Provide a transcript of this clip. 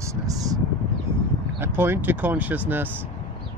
I point to consciousness.